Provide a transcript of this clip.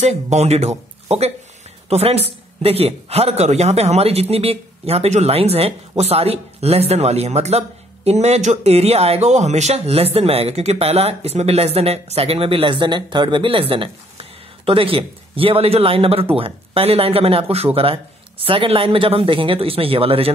से बाउंडेड हो। ओके, तो फ्रेंड्स देखिए हर कर्व यहाँ पे हमारी जितनी भी यहाँ पे जो लाइंस हैं वो सारी लेस देन वाली है, मतलब इनमें जो एरिया आएगा वो हमेशा लेस देन में आएगा, क्योंकि पहला है इसमें भी लेस देन है, सेकंड में भी लेस देन है, थर्ड में भी लेस देन है। तो देखिए ये वाली जो लाइन नंबर 2 है, पहली लाइन का मैंने आपको शो करा है। सेकंड लाइन में जब हम देखेंगे तो इसमें ये वाला रीजन।